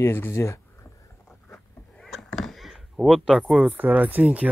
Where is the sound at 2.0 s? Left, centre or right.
Centre.